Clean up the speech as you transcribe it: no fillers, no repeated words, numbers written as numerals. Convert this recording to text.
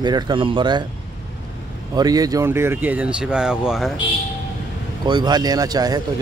मेरठ का नंबर है और ये जॉन डियर की एजेंसी पे आया हुआ है। कोई भाई लेना चाहे तो।